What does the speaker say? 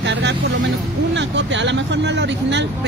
Cargar por lo menos una copia, a lo mejor no la original,